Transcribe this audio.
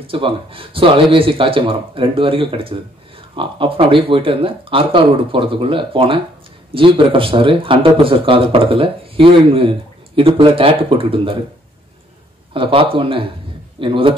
வச்சுப்பாங்க. ஸோ அலைபேசி காய்ச்ச மரம் 2 வரைக்கும் கிடச்சிது. அப்புறம் அப்படியே போயிட்டே இருந்தேன். ஆர்கா ரோடு போகிறதுக்குள்ளே போனேன். ஜி பிரகாஷ் சார் 100% காதல் படத்தில் ஹீரோயின் இடுப்பில் டேட்டு போட்டுக்கிட்டு இருந்தார். அதை பார்த்த உடனே என் உதட்டு.